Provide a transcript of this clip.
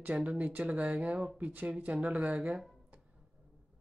Channel नीचे लगाए गए हैं और पीछे भी चैनल लगाया गया है।